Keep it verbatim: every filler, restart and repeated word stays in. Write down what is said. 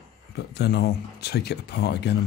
But then I'll take it apart again and